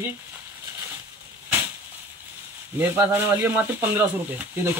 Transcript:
मेरे पास आने वाली है मात्र 1500 रुपये। ये देखो।